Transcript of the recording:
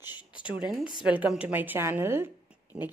Students, welcome to my channel. இன்னைக்கு